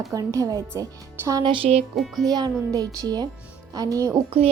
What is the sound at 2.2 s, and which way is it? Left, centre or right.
A child's voice, right.